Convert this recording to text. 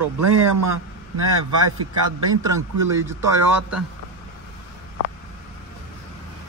Problema, né? Vai ficar bem tranquilo aí de Toyota.